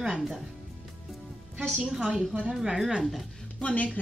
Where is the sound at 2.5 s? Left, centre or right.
Centre.